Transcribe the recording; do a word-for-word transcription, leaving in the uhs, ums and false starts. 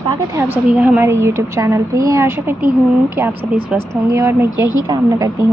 स्वागत है आप सभी का हमारे यूट्यूब चैनल पे। आशा करती हूँ कि आप सभी स्वस्थ होंगे और मैं यही कामना करती हूँ।